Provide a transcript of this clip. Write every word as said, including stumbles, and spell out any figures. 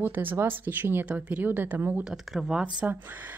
Из вас в течение этого периода это могут открываться.